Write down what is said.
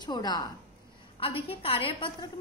छोड़ा। अब देखिए कार्यपत्रक।